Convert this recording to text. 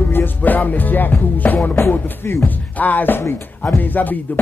Serious, but I'm the jack who's gonna pull the fuse. Isley, I means I be the